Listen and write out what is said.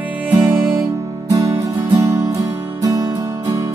(no speech)